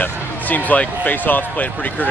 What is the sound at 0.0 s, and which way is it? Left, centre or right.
Speech, left.